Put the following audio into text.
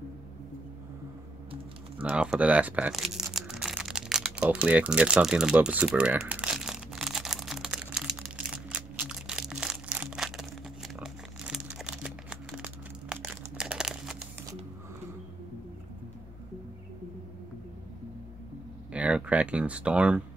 Now for the last pack. Hopefully I can get something above a super rare. Air Cracking Storm.